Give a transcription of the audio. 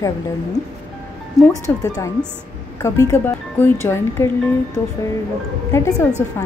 Traveller हूँ most of the times. कभी कभार कोई ज्वाइन कर ले तो फिर that is also fun.